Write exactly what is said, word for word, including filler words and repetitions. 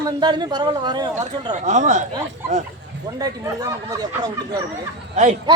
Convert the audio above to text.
வந்தாலுமே பரவாயில்ல, வர வர சொல்றேன். ஆமா. பொண்டாட்டி முழுகாம இருக்கும்போது எப்பறம் விட்டுட்டு வர முடியும்? ஏய்.